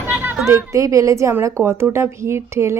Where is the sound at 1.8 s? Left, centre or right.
Right.